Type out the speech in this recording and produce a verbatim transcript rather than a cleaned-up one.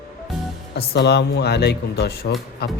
আসসালামু আলাইকুম দর্শক।